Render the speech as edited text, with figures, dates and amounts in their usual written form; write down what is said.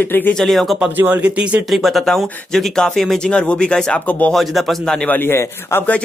Trick थी। चलिए आपको पबजी मोबाइल की तीसरी ट्रिक बताता हूं जो कि काफी अमेजिंग और वो भी गाइस आपको बहुत ज्यादा पसंद आने वाली है। अब गाइस।